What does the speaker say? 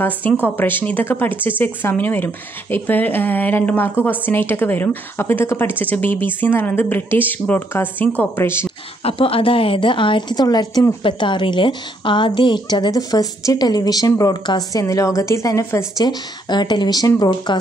Broadcasting corporation. ഇതൊക്കെ പഠിച്ചു എക്സാമിന് വരും. ഇപ്പോൾ 2 മാർക്ക് ക്വസ്റ്റ്യനായിട്ടൊക്കെ വരും. അപ്പോൾ ഇതൊക്കെ പഠിച്ചു. BBC എന്ന് പറയുന്നത് British broadcasting corporation. അപ്പോൾ അതായത് 1936 ആദ്യമായിട്ട്, അതായത് first television broadcast എന്ന്, ലോകത്തിൽ തന്നെ first television broadcast.